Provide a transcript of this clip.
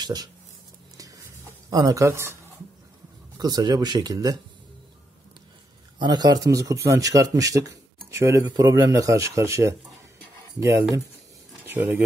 Anakart kısaca bu şekilde. Anakartımızı kutudan çıkartmıştık. Şöyle bir problemle karşı karşıya geldim. Şöyle.